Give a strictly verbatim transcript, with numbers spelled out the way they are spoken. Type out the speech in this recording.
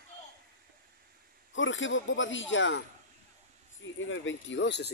Jorge Bobadilla. Sí, era el veintidós ese.